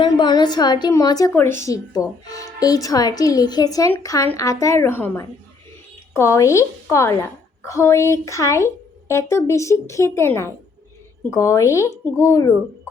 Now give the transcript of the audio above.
বর্ণ ছড়াটি মজা করে শিখব। এই ছড়াটি লিখেছেন খান আতাউর রহমান। কয়ে কলা, খয়ে খাই, এত বেশি খেতে নাই। গয়ে গরু।